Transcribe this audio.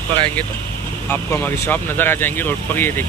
पर आएंगे तो आपको हमारी शॉप नज़र आ जाएंगी रोड पर। ये देखिए।